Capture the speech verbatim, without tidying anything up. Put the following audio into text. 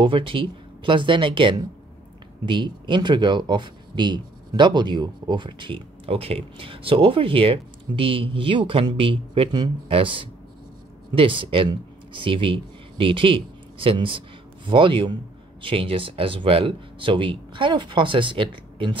Over T plus then again the integral of dw over T. Okay, so over here du can be written as this N C V D T, since volume changes as well, so we kind of process it in.